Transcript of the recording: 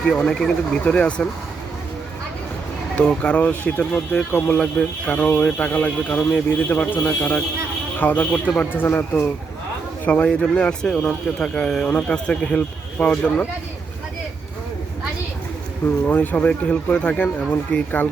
অনেকে কিন্তু ভিতরে আছেন। তো কারো শীতের মধ্যে কম্বল লাগবে, কারো টাকা লাগবে, কারো মেয়ে বিয়ে দিতে পারছে না, কারো খাওয়া দাওয়া করতে পারতেছে না। তো সবাই এই জন্যে আসছে ওনার কাছ থেকে হেল্প পাওয়ার জন্য। উনি সবাইকে হেল্প করে থাকেন। এমনকি কাল।